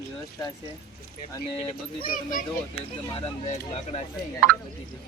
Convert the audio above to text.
વ્યવસ્થા છે અને બગીચો તમે જુઓ તો એકદમ આરામદાયક બાકડા છે અહીંયા બધી જગ્યાએ.